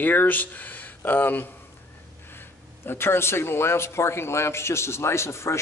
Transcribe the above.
Years. Turn signal lamps, parking lamps, just as nice and fresh.